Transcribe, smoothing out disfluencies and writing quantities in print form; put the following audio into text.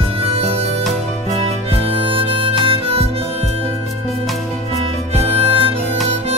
(no speech)